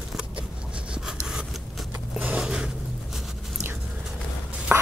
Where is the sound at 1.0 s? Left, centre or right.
Centre.